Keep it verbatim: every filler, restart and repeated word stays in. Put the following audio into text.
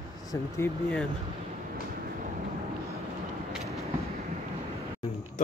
Sentí bien.